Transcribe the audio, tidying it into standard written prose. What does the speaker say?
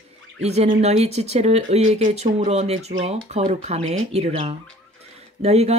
이제는 너희 지체를 의에게 종으로 내주어 거룩함에 이르라. 너희가